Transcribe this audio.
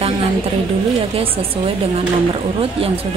Kita ngantri dulu ya guys, sesuai dengan nomor urut yang sudah.